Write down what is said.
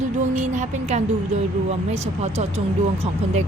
ดูดวงนี้นะคะเป็นการดูโดยรวมไม่เฉพาะเจาะจงดวงของคนใด